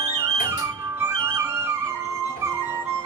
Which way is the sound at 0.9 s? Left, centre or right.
Right.